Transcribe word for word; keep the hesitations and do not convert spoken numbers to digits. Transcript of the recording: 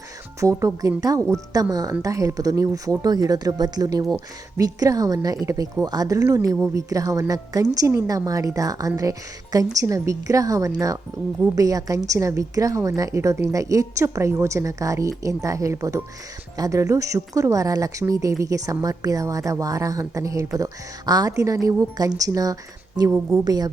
ಫೋಟೋಗಿಂತ ಉತ್ತಮ ಅಂತ ಹೇಳ್ಬೋದು. ನೀವು ಫೋಟೋ ಇಡೋದ್ರ ಬದಲು ನೀವು ವಿಗ್ರಹವನ್ನು ಇಡಬೇಕು. ಅದರಲ್ಲೂ ನೀವು ವಿಗ್ರಹವನ್ನು ಕಂಚಿನಿಂದ ಮಾಡಿದ, ಅಂದರೆ ಕಂಚಿನ ವಿಗ್ರಹವನ್ನು, ಗೂಬೆಯ ಕಂಚಿನ ವಿಗ್ರಹವನ್ನು ಇಡೋದ್ರಿಂದ ಹೆಚ್ಚು ಪ್ರಯೋಜನಕಾರಿ ಅಂತ ಹೇಳ್ಬೋದು. ಅದರಲ್ಲೂ ಶುಕ್ರವಾರ ಲಕ್ಷ್ಮೀ ದೇವಿಗೆ ಸಮರ್ಪಿತವಾದ ವಾರ ಅಂತಲೇ ಹೇಳ್ಬೋದು. ಆ ದಿನ ನೀವು ಕಂಚಿನ ನೀವು ಗೂಬೆಯ.